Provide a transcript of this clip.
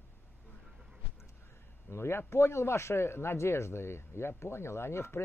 Ну, я понял ваши надежды. Я понял. Они, в принципе,